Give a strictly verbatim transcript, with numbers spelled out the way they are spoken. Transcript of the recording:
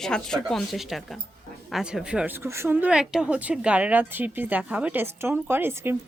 সাতশো পঞ্চাশ টাকা। আচ্ছা ভিউয়ার্স, খুব সুন্দর একটা হচ্ছে গারেরা থ্রি পিস দেখাবো। এটা স্টোন করে স্ক্রিন।